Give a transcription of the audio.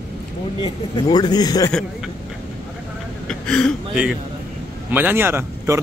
Mood नहीं है। ठीक है, मजा नहीं आ रहा।